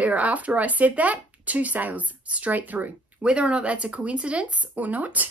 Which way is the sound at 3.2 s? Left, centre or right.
Right.